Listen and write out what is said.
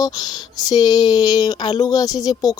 সে আলু গাছে যে পোকা।